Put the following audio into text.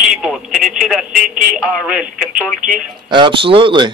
Keyboard. Can you see the CTRL control key? Absolutely.